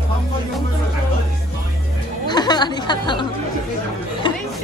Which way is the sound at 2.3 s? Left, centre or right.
Centre.